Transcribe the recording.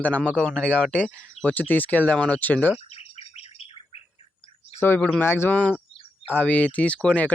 నమ్మకం ఉన్నది కాబట్టి వచ్చి తీసుకెళ్దామని వచ్చిండు. సో ఇప్పుడు మ్యాక్సిమం అవి తీసుకొని.